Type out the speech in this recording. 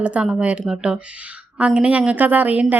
തണവായിരുന്നു കേട്ടോ. അങ്ങനെ ഞങ്ങൾക്കത് അറിയണ്ടാ.